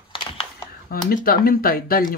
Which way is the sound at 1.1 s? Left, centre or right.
Left.